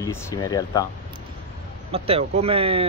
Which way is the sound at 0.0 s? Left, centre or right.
Centre.